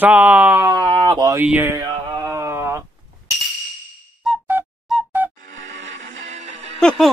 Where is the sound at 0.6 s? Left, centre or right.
Right.